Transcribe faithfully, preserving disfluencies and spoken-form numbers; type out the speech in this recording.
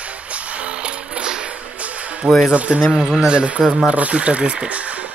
Pues obtenemos una de las cosas más rotitas de este.